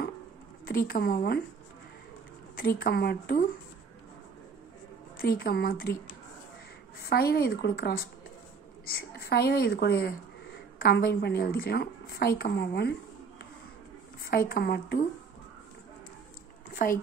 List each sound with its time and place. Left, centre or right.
0.7 s a woman's voice: left
2.5 s a woman's voice: left
5.2 s a woman's voice: left
7.1 s a woman's voice: left
14.2 s a woman's voice: left
16.7 s speech: left